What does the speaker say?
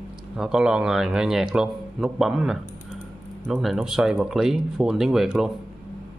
Nó có loa ngoài nghe nhạc luôn, nút bấm nè, nút này nút xoay vật lý, full tiếng Việt luôn.